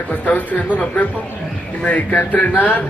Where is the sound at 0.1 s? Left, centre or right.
Left.